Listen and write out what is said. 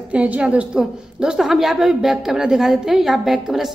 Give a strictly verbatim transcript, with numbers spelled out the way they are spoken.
सकते हैं। जी हाँ दोस्तों दोस्तों हम यहाँ पे अभी बैक कैमरा दिखा देते हैं। यहाँ बैक कैमरा।